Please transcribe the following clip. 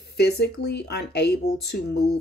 Physically unable to move.